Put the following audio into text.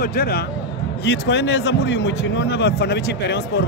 Ojera yitwaye neza muri uyu mukino n'abafana b'ikipe ya Rayon Sport.